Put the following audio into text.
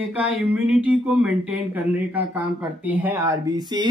का, इम्यूनिटी को मेंटेन करने का काम करती हैं आरबीसी।